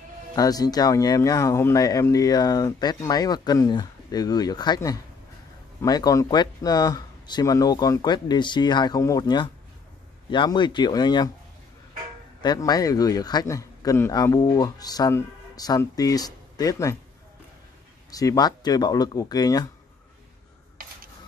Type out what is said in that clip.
Xin chào anh em nhé. Hôm nay em đi test máy và cần để gửi cho khách này. Máy con quét Shimano con quét DC 201 nhá. Giá 10 triệu nha anh em. Test máy để gửi cho khách này. Cần Abu Santi Test này. Sibat chơi bạo lực ok nhá.